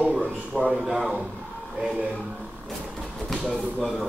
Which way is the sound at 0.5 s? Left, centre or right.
Centre.